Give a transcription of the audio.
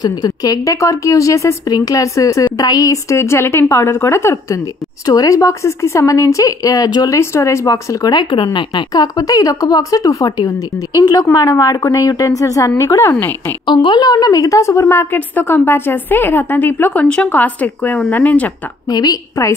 Cake decor కి use చేసే sprinklers, dry yeast, gelatin powder కూడా దొరుకుతుంది. స్టోరేజ్ బాక్సెస్ కి సంబంధించి జ్యువెలరీ స్టోరేజ్ బాక్సులు కూడా ఇక్కడ ఉన్నాయి. కాకపోతే ఇది ఒక్క బాక్స్ 240 ఉంది. ఇంట్లోకి మనం వాడుకునే యూటెన్సిల్స్ అన్ని కూడా ఉన్నాయి. ఒంగోలులో ఉన్న మిగతా సూపర్ మార్కెట్స్ తో కంపేర్ చేస్తే రత్నదీప్ లో కొంచెం కాస్ట్ ఎక్కువే ఉందని నేను చెప్తా. Maybe price.